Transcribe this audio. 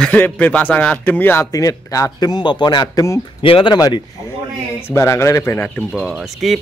Ben pasang adem ya atine adem, popone adem. Nggih ngoten, Mbak Adi? Sembarang kali ben adem, Bos. Ki.